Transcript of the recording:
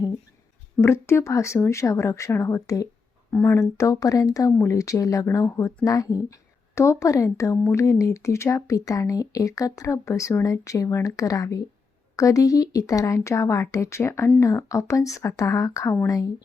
मृत्यूपासून संरक्षण होते. म्हणून तोपर्यंत मुलीचे लग्न होत नाही तोपर्यंत मुलीने तिच्या पित्याने एकत्र बसूनच जेवण करावे. कधीही इतरांच्या वाट्याचे अन्न आपण स्वतः खाऊ नये.